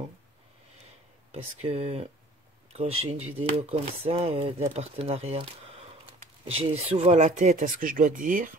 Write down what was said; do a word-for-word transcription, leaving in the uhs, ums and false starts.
Parce que quand je fais une vidéo comme ça, euh, d'un partenariat, j'ai souvent la tête à ce que je dois dire.